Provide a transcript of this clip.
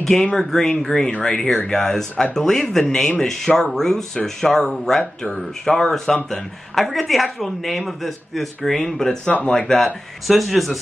Gamer Green Green right here, guys. I believe the name is Charreuse or Charrette or Char or something. I forget the actual name of this green, but it's something like that. So this is just a